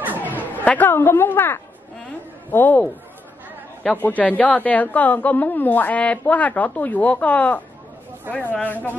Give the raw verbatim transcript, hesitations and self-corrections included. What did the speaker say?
Tại con có muốn vạ. Ồ, cho cô truyền cho thì có có muốn mua e bố hai trò tôi vừa có. Có.